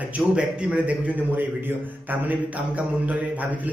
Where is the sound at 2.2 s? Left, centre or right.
Right.